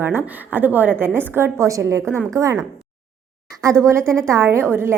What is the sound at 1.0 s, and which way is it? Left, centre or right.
Speech, right.